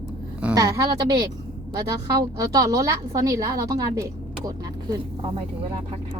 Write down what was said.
แต่ถ้าเราจะเบรกเราจะเข้าเราจอดรถละสนิทแล้วเราต้องการเบรกกดงัดขึ้น อ๋อหมายถึงเวลาพักเท้า